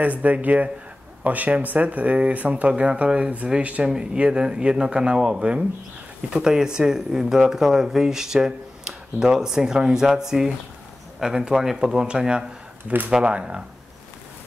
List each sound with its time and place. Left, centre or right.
0.0 s speech: right
3.9 s speech: centre